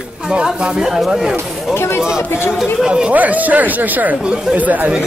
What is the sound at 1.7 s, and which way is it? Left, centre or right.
Speech, left.